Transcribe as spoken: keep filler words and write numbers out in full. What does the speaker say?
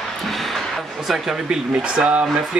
Och sen kan vi bildmixa med fler.